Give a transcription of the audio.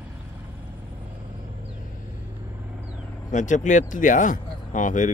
ನಾನು ಚಪ್ಪಲಿ ಎತ್ತಿದ್ಯಾ? ಹಾಂ, ವೆರಿ.